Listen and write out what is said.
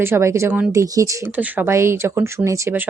সবাইকে যখন দেখিয়েছি, তো সবাই যখন শুনেছে বা।